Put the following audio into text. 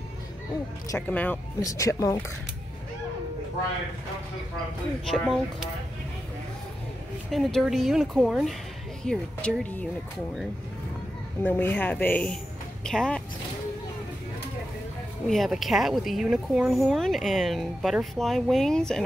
Ooh, check them out. There's a chipmunk. A chipmunk. And a dirty unicorn. You're a dirty unicorn. And then we have a cat. We have a cat with a unicorn horn and butterfly wings and